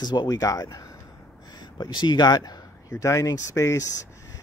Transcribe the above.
Is what we got. But you see, you got your dining space.